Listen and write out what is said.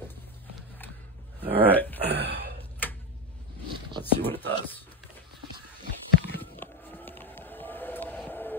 All right, let's see what it does.